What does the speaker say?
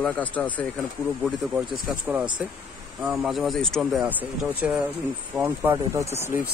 কাজটা আছে, এখানে পুরো বডিতে গর্জিয়াস কাজ করা আছে, মাঝে মাঝে স্টোন দেওয়া আছে। এটা হচ্ছে ফ্রন্ট পার্ট, এটা হচ্ছে স্লিভস।